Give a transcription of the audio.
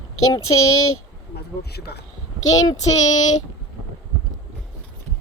김치. 맛 봅시다. 김치.